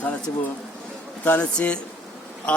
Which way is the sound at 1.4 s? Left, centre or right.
Centre.